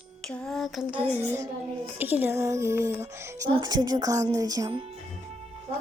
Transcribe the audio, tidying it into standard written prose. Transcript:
Çakıldı. 2 dakika. Şimdi çocuğu kandıracağım.